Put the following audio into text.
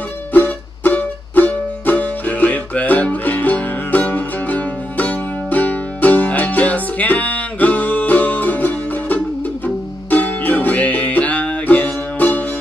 To live back then. I just can't go your way again.